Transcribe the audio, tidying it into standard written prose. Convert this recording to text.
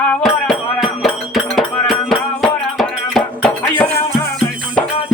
ఓ Rama Rama Rama Rama ఓ Rama Rama అయ్యో రామ వైకుంఠవాస.